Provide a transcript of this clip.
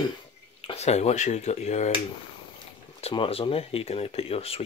So once you've got your tomatoes on there, you're going to put your sweet